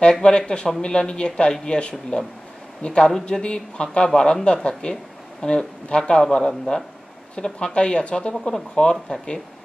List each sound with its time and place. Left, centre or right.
0.2 s speech: left